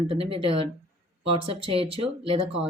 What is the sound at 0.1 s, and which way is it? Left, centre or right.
Speech, centre.